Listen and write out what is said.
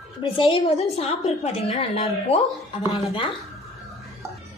இப்படி செய்யும் போது சாப்பிட்றதுக்கு பார்த்திங்கன்னா நல்லாயிருக்கும். அதனால தான்.